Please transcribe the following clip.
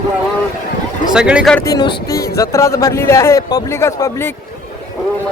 सगळीकडे ती नुसती जत्राच भरलेली आहे, पब्लिकच पब्लिक.